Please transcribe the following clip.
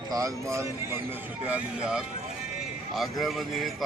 ताजमहाल बघण्यासाठी आलेले आहात. आग्र्यामध्ये हे.